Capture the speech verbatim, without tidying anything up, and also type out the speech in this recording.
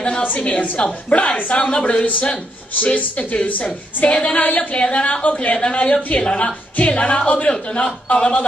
Klädernas gemenskap, blajsan och bluesen, schysst tusen. Städerna gör kläderna och kläderna gör killarna, killarna och bruttorna, alla.